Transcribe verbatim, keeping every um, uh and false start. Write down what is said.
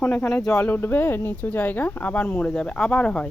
এখন এখানে জল উঠবে, নিচু জায়গা, আবার মরে যাবে, আবার হয়।